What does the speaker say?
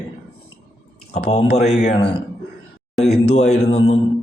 അപ്പോൾ അവൻ പറയുകയാണ്, ഹിന്ദു ആയിരുന്നെന്നും.